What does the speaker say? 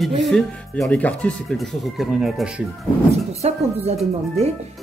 Du fait. D'ailleurs, les quartiers, c'est quelque chose auquel on est attaché. C'est pour ça qu'on vous a demandé.